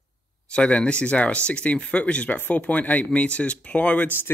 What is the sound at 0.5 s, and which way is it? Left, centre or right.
Speech, centre.